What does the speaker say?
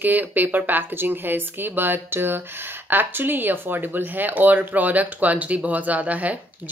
के paper packaging है इसकी, बट एक्चुअली ये अफोर्डेबल है और प्रोडक्ट क्वांटिटी बहुत ज़्यादा है।